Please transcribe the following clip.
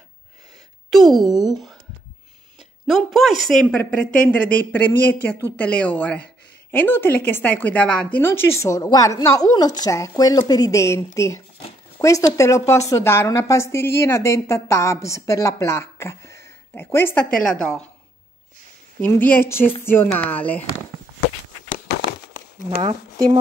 Tu non puoi sempre pretendere dei premietti a tutte le ore. È inutile che stai qui davanti, non ci sono. Guarda, no, uno c'è, quello per i denti. Questo te lo posso dare, una pastiglina Dentatabs per la placca. Dai, questa te la do in via eccezionale. Un attimo.